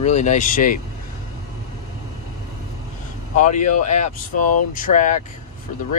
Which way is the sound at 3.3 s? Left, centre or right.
Centre.